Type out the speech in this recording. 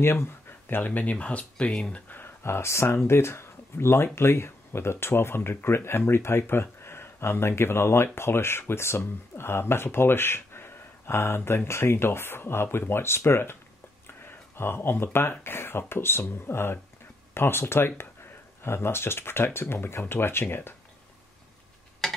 The aluminium has been sanded lightly with a 1200 grit emery paper and then given a light polish with some metal polish and then cleaned off with white spirit. On the back I've put some parcel tape, and that's just to protect it when we come to etching it.